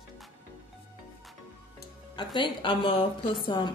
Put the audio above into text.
I think I'm gonna put some